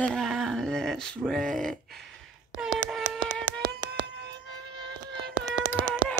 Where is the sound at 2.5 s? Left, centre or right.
Centre.